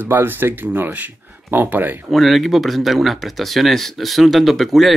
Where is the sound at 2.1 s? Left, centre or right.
Centre.